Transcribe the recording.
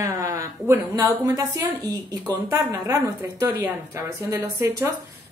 Bueno, una documentación y contar, narrar nuestra historia, nuestra versión de los hechos.